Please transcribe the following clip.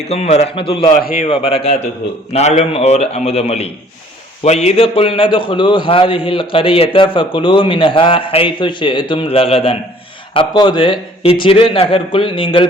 அலைக்கும் வரஹ்மத்துல்லாஹி வபரகாத்துஹு. நாளும் ஓர் அமுதமொழி. வஇது குல்னதுஹுலு ஹாதிஹில் கரியத ஃபகுலு மின்ஹா ஹைது ஷிஅ்தும் ரகதன். அப்போது இச்சிறு நகர்க்குள் நீங்கள்